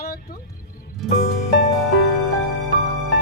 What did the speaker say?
একটু।